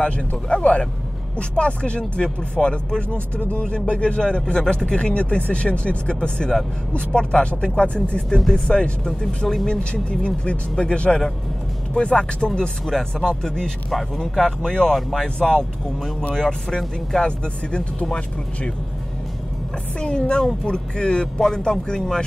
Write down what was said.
Toda. Agora, o espaço que a gente vê por fora depois não se traduz em bagageira. Por exemplo, esta carrinha tem 600 litros de capacidade. O Sportage só tem 476, portanto temos ali menos de 120 litros de bagageira. Depois há a questão da segurança. A malta diz que pá, vou num carro maior, mais alto, com uma maior frente, em caso de acidente eu estou mais protegido. Assim não, porque podem estar um bocadinho mais